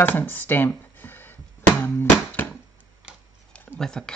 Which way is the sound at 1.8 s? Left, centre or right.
Left.